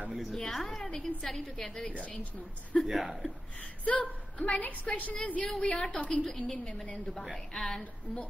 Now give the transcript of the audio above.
Families. Yeah, they can study together, exchange notes. Yeah. So my next question is, we are talking to Indian women in Dubai, and